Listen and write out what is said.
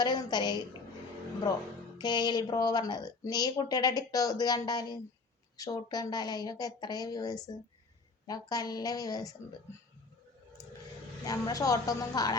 തരേ bro, KL bro പറഞ്ഞത്. പിന്നെ ഈ കുട്ടിയുടെ ടിക്ടോ ഇത് കണ്ടാൽ, ഷോർട്ട് കണ്ടാൽ അതിലൊക്കെ എത്രയോ വ്യൂവേഴ്സ്, അതിലൊക്കെ നല്ല വ്യൂവേഴ്സ് ഉണ്ട്. നമ്മളെ ഷോർട്ടൊന്നും കാണാൻ.